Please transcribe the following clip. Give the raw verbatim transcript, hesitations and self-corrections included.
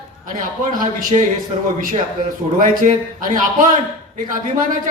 आणि आपण हा विषय, हे सर्व विषय आपल्याला सोडवायचे आणि आपण एक अभिमानाच्या.